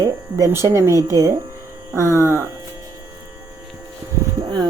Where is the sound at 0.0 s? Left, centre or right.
Right.